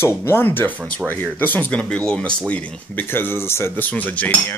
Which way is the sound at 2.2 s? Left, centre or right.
Left.